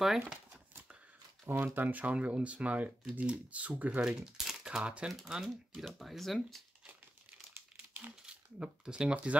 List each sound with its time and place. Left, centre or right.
0.0 s speech: centre
1.4 s speech: right
4.0 s speech: centre
4.6 s speech: right
5.0 s speech: centre
8.0 s speech: right
8.5 s speech: centre